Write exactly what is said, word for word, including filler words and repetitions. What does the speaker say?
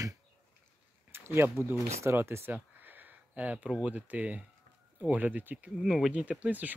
Я буду старатися е, проводити огляди тільки, ну, в одній теплиці, щоб